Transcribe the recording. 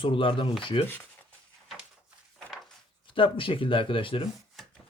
Sorulardan oluşuyor. Kitap bu şekilde arkadaşlarım.